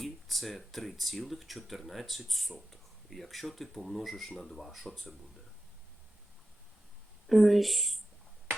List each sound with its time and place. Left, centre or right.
0.0 s speech: centre
7.3 s speech: centre